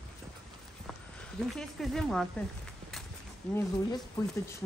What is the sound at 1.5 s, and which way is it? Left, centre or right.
Speech, centre.